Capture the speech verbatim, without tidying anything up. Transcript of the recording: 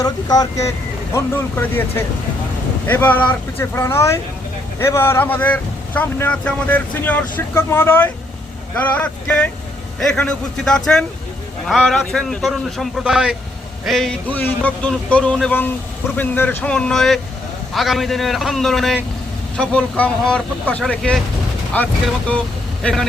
অধিকারকে ভণ্ডুল করে দিয়েছে। এবার আর পিছিয়ে ফেরা নয়। এবার আমাদের সামনে আছে আমাদের সিনিয়র শিক্ষক মহোদয়, যারা আজকে এখানে উপস্থিত আছেন, আর আছেন তরুণ সম্প্রদায়। এই দুই নতুন তরুণ এবং প্রবীণদের সমন্বয়ে আগামী দিনের আন্দোলনে সফল কাম হওয়ার প্রত্যাশা রেখে আজকের মতো এখানে।